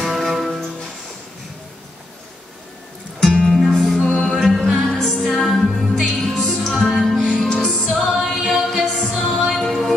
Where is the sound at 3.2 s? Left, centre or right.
Centre.